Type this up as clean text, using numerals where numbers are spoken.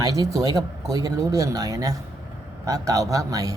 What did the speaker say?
ม่ที่สวยก็คุยกันรู้เรื่องหน่อยนะ พระเก่าพระใหม่